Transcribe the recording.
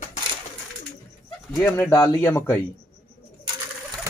ये हमने डाल लिया मकई।